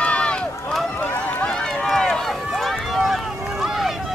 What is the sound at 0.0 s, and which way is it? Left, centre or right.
Run, centre.